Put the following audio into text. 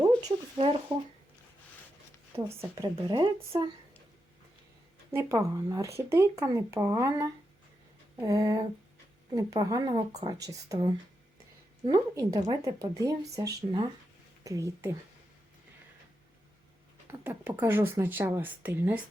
Зверху, то все прибереться. Непогана орхідейка, непогана, непоганого качества. Ну і давайте подивимося ж на квіти. Так, покажу спочатку з тильної.